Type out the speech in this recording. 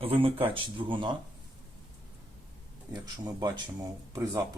Вимикач двигуна. Якщо ми бачимо при запуску.